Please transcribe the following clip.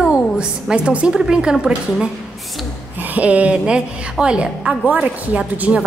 Mas estão sempre brincando por aqui, né? Sim. É, né? Olha, agora que a Dudinha